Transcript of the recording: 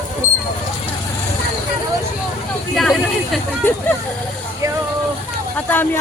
आता आम्ही.